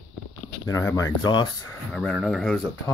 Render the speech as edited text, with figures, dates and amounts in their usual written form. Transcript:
Then I have my exhaust. I ran another hose up top.